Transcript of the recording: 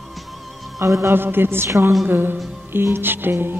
Our love gets stronger each day.